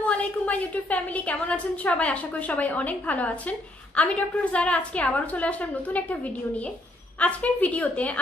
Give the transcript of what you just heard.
আলাইকুম my YouTube family, কেমন আছেন সবাই? আশা করি সবাই অনেক ভালো আছেন। আমি ডক্টর জারা, আজকে আবারও চলে আসলাম নতুন একটা ভিডিও নিয়ে। আজকের ভিডিওতে